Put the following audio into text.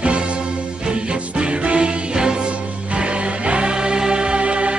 The experience.